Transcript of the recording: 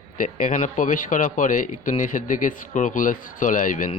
তো এখানে প্রবেশ করার পরে একটু নিচের দিকে স্ক্রল করে চলে আসবেন।